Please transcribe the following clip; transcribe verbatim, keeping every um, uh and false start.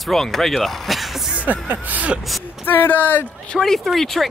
Wrong, regular. Dude, uh, twenty-three trick.